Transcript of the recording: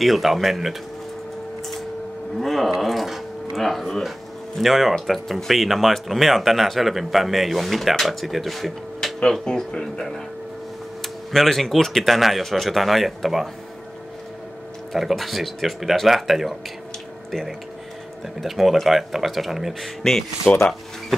Ilta on mennyt. Joo, tästä on piina maistunut. Minä on tänään selvinpäin, me ei juo mitään, paitsi tietysti. Sä oot kuski tänään. Me olisin kuski tänään, jos olisi jotain ajettavaa. Tarkoitan siis, että jos pitäisi lähteä johonkin. Tietenkin. Tai mitäs muutakaan ajettavaa, jos on aina mieleen. Niin, tuota,